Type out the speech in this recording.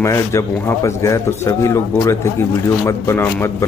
मैं जब वहाँ पर गया तो सभी लोग बोल रहे थे कि वीडियो मत बनाओ, मत बनाओ।